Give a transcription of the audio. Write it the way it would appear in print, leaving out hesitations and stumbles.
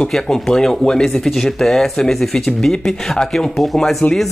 Que acompanham o Amazfit GTS, o Amazfit Bip, aqui é um pouco mais liso.